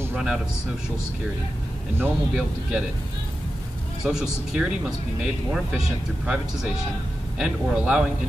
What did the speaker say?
Run out of Social Security, and no one will be able to get it. Social Security must be made more efficient through privatization and or allowing.